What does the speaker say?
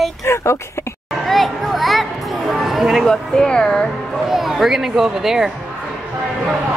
Okay. Go up there. You're gonna go up there. Yeah. We're gonna go over there.